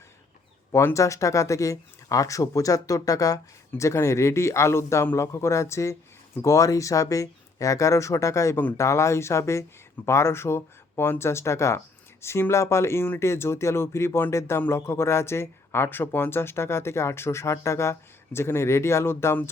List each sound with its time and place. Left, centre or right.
0.7 s speech: left